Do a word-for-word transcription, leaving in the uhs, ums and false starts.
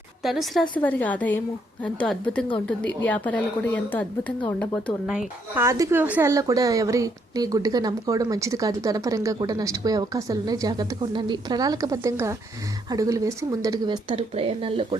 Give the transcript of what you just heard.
ధనుసు రాశి వారికి ఆదాయము ఎంతో అద్భుతంగా ఉంటుంది. వ్యాపారాలు కూడా ఎంతో అద్భుతంగా ఉండబోతూ ఉన్నాయి. ఆర్థిక వ్యవసాయాల్లో కూడా ఎవరిని గుడ్డిగా నమ్ముకోవడం మంచిది కాదు. ధనపరంగా కూడా నష్టపోయే అవకాశాలు ఉన్నాయి. జాగ్రత్తగా ఉండండి. ప్రణాళికబద్ధంగా అడుగులు వేసి ముందడుగు వేస్తారు. ప్రయాణాల్లో కూడా.